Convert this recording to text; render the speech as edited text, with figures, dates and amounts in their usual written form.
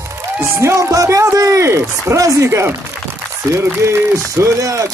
С Днем Победы! С праздником! Сергей Шуляк.